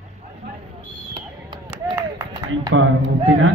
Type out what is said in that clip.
Point for Oppila.